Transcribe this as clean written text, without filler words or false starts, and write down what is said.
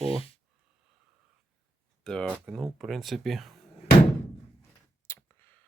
Так, ну, в принципі.